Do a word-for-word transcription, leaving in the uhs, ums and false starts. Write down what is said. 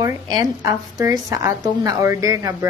And after sa atong na-order nga.